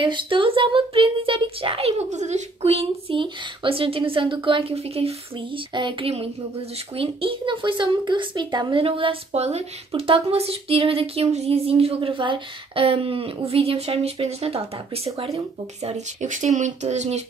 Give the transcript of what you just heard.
Eu estou a usar uma prenda, exauridos. Ai, uma blusa dos Queen, sim. Vocês não têm noção do quão é que eu fiquei feliz. Queria muito uma blusa dos Queen e não foi só uma que eu recebi, tá? Mas eu não vou dar spoiler, porque tal como vocês pediram, eu daqui a uns diazinhos vou gravar o vídeo a mostrar as minhas prendas de Natal, tá? Por isso aguardem um pouco, exauridos. Eu gostei muito de todas as minhas